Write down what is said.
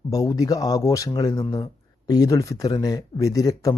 ഭൗതിക ആഘോഷങ്ങളിൽ നിന്ന് ഈദുൽ ഫിത്തറിനെ വ്യതിരിക്തമാ.